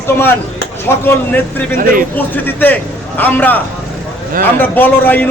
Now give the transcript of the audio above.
বর্তমান সকল নেতৃবৃন্দের উপস্থিতিতে আমরা বলড়া।